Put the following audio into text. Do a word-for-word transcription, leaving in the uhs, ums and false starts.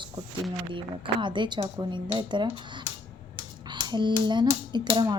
ಕೊಡ್ತೀನಿ ನೋಡಿ ಇವಾಗ. ಅದೇ ಚಾಕುನಿಂದ ಈ ಥರ ಎಲ್ಲನೂ ಈ ಥರ.